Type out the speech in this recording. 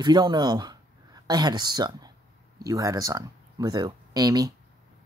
If you don't know, I had a son. You had a son. With who? Amy.